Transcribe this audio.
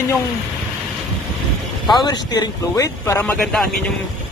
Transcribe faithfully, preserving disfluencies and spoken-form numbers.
Inyong power steering fluid para maganda ang inyong